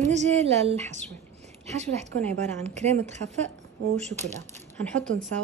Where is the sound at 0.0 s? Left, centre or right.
Right.